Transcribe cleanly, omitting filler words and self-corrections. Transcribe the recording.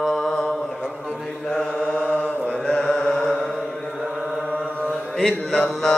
والحمد لله ولا إله إلا الله.